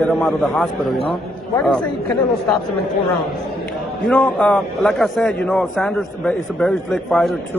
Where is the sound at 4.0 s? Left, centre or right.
Centre.